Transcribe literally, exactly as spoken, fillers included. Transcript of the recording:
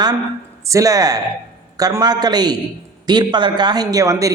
நான் சில கர்மாக்களை தீர்ப்பதற்காக இங்கே வந்திருக்கிறேன்.